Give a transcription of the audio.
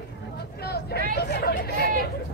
Let's go.